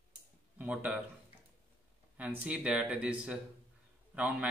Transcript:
motor and see that this round